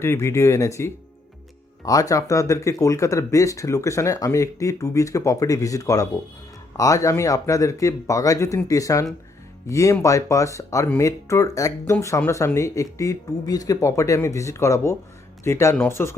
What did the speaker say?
Video এনেছি। আজ আপনাদেরকে কলকাতার বেস্ট লোকেশানে আমি একটি 2 BHK property visit করাবো। আজ আমি আপনাদেরকে বাঘাযতীন station, EM bypass আর মেট্রোর একদম সামনাসামনি একটি 2 BHK property আমি ভিজিট করাবো, যেটা 900।